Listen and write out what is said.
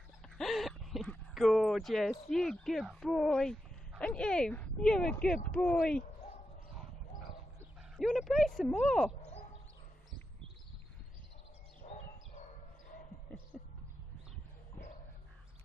Gorgeous. You're a good boy. Aren't you? You're a good boy. You want to play some more?